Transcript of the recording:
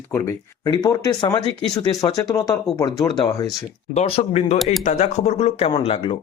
করবে। রিপোর্টে সামাজিক ইস্যুতে সচেতনতার উপর জোর দেওয়া হয়েছে। দর্শকবৃন্দ, এই তাজা খবরগুলো কেমন লাগলো?